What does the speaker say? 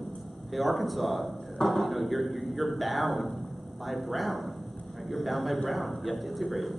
Hey, Arkansas, you're bound by Brown, right? You're bound by Brown. You have to integrate.